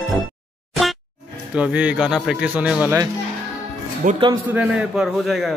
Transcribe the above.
तो अभी गाना प्रैक्टिस होने वाला है, बहुत कम स्टूडेंट है पर हो जाएगा।